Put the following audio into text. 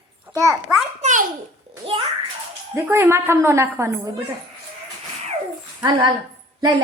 દીકો, એ માથામાં ન નાખવાનું હોય બેટા. હાલો હાલો, લઈ.